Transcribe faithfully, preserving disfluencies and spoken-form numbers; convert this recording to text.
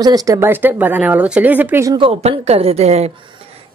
Step by step बताने वाला हूँ। तो चलिए इस एप्लीकेशन को ओपन कर देते हैं।